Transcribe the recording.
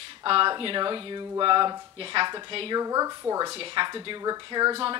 You have to pay your workforce. You have to do repairs on